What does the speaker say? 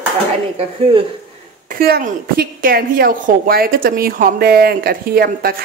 และอันนี้ก็คือ เครื่องพริกแกงที่เราโขลกไว้ก็จะมีหอมแดงกระเทียมตะไค